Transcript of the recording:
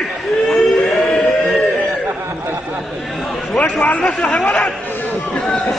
شوي شوي على المسرح يا ولد.